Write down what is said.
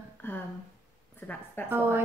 So that's Oh,